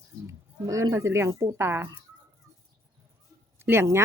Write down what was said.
มื้ออื่นเพิ่นสิเลี้ยงปู่ตา เลี้ยงหยัง